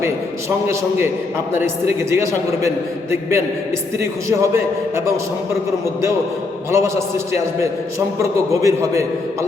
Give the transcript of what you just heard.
সঙ্গে সঙ্গে আপনার স্ত্রীকে জিজ্ঞাসা করবেন, দেখবেন স্ত্রী খুশি হবে এবং সম্পর্কের মধ্যেও ভালোবাসার সৃষ্টি আসবে, সম্পর্ক গভীর হবে।